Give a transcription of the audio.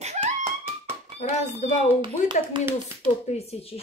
Раз, два, убыток минус 100 тысяч.